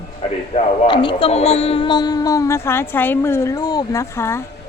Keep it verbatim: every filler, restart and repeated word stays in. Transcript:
อดีตเจ้าวาด อันนี้ก็มงมงมงนะคะ ใช้มือลูบนะคะ